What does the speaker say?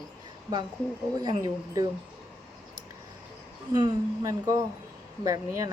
บางคู่เขาก็ยังอยู่เหมือนเดิม มันก็แบบนี้นะ